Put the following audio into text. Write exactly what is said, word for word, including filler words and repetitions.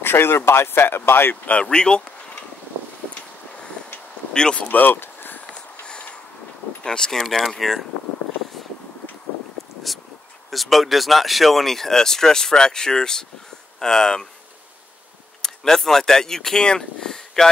Trailer by Fat, by uh, Regal. Beautiful boat. Gonna scan down here. This, this boat does not show any uh, stress fractures, um, nothing like that. You can, guys.